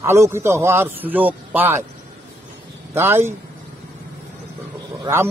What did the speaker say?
আলোকিত হওয়ার সুযোগ পায়। তাই রাম।